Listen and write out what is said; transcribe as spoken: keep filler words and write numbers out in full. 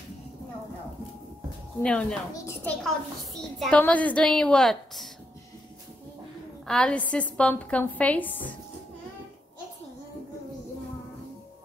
No, no. No, no. Need to take all these seeds out. Thomas is doing what? Alice's pumpkin face? Mm-hmm. It's angry, Mom.